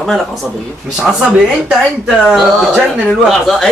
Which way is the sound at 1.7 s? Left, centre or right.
Centre.